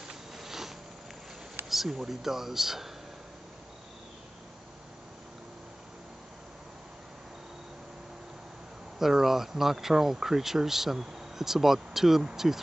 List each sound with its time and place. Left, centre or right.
0.1 s a sound: centre
1.7 s speech: centre
8.9 s speech: centre